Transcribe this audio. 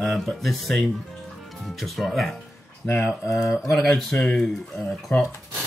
But this scene, just like that. Now, I'm going to go to crop.